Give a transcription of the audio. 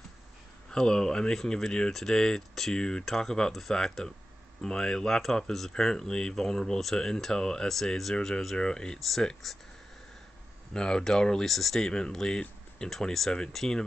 Hello, I'm making a video today to talk about the fact that my laptop is apparently vulnerable to Intel SA00086. Now, Dell released a statement late in 2017.